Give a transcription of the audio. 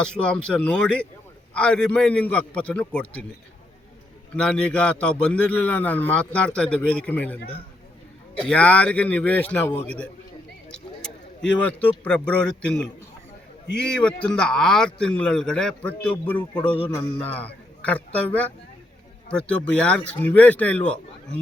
ವಾಸ್ತವಾಂಶ ನೋಡಿ ಆ ರಿಮೈನಿಂಗು ಹಕ್ಕುಪತ್ರನೂ ಕೊಡ್ತೀನಿ. ನಾನೀಗ ತಾವು ಬಂದಿರಲಿಲ್ಲ, ನಾನು ಮಾತನಾಡ್ತಾ ಇದ್ದೆ ವೇದಿಕೆ ಮೇಲಿಂದ. ಯಾರಿಗೆ ನಿವೇಶನ ಹೋಗಿದೆ, ಇವತ್ತು ಫೆಬ್ರವರಿ ತಿಂಗಳು, ಇವತ್ತಿಂದ 6 ತಿಂಗಳೊಳಗಡೆ ಪ್ರತಿಯೊಬ್ಬರಿಗೂ ಕೊಡೋದು ನನ್ನ ಕರ್ತವ್ಯ. ಪ್ರತಿಯೊಬ್ಬ ಯಾರಿಗೆ ನಿವೇಶನ ಇಲ್ವೋ.